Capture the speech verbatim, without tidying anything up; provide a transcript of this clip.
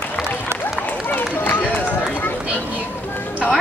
Yes, there you go. Thank you. How are